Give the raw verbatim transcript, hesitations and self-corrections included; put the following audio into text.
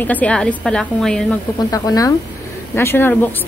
Kasi aalis pala ako ngayon. Magpupunta ko ng National Bookstore.